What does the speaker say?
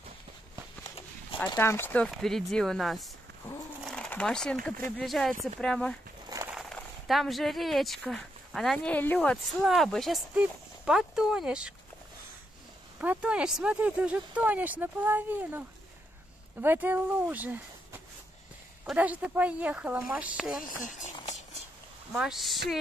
А там что впереди у нас? Машинка приближается прямо. Там же речка, а на ней лед слабый. Сейчас ты потонешь. Потонешь, смотри, ты уже тонешь наполовину в этой луже. Куда же ты поехала, машинка? Машинка.